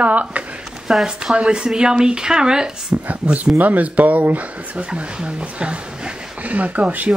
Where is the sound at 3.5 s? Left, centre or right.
Right.